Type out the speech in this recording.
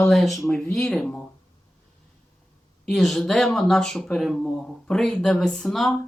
Але ж ми віримо і ждемо нашу перемогу. Прийде весна.